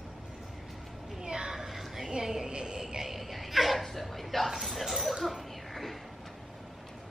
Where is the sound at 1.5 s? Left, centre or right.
Centre.